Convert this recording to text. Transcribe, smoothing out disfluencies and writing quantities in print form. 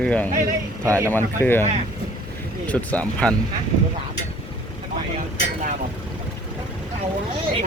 รื่องถ่ายน้ำมันเครื่อง ชุด 3,000